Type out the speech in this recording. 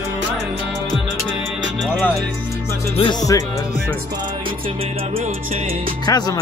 This is sick, this is sick. Kazuma.